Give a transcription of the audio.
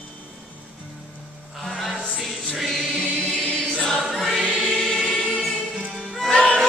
I see trees of green, red.